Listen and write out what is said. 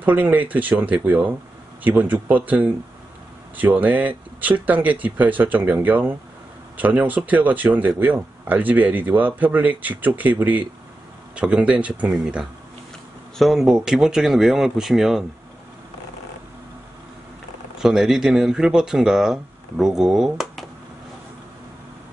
Polling rate 지원되고요. 기본 6버튼 지원에 7단계 DPI 설정 변경, 전용 소프트웨어가 지원되고요. RGB LED와 fabric 직조 케이블이 적용된 제품입니다. 우선 뭐 기본적인 외형을 보시면 우선 LED는 휠 버튼과 로고,